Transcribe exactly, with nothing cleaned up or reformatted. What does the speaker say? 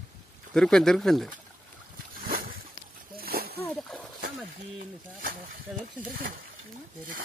దొరికిపోయింది దొరికిపోయింది. దొరికింది దొరికింది.